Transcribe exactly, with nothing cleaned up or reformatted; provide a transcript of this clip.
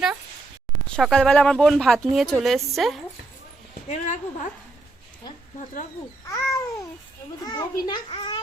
সকালবেলা আমার বোন ভাত নিয়ে চলে এসছে। রাখবো ভাত, ভাত রাখবো। না।